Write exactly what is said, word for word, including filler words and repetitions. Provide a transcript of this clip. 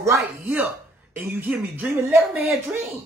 Right here. And you hear me dreaming, let a man dream.